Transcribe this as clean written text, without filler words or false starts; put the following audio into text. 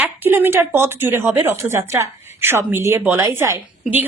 1 kilometre পথ জুড়ে হবে রথযাত্রা। সব মিলিয়ে বলাই যায়, দীঘা।